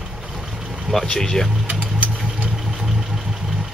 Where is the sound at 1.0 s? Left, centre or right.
Centre.